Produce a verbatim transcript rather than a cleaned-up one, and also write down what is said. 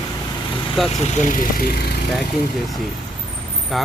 అంతా సిద్ధం చేసి, ప్యాకింగ్ చేసి.